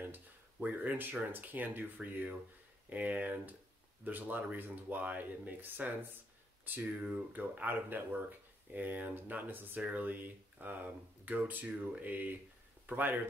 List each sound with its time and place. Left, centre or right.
0.0 s a sound: right
1.3 s speech: right
7.2 s speech: right